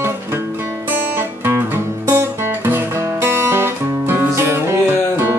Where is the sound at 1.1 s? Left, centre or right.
Right.